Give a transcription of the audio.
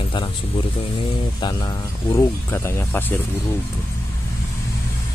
Tanah subur itu ini tanah urug katanya, pasir urug.